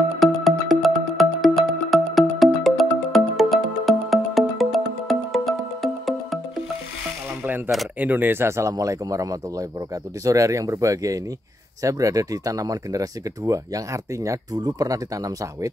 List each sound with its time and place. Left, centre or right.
0.2 s music: centre
7.4 s a sound: right
8.0 s speech: right